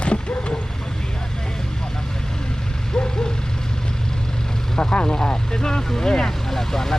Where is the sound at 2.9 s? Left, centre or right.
Centre.